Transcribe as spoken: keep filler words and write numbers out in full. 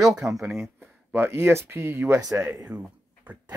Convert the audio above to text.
Real company, but E S P U S A, who